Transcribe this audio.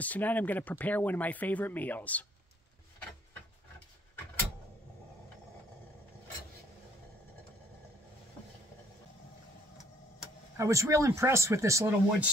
Tonight I'm going to prepare one of my favorite meals. I was real impressed with this little wood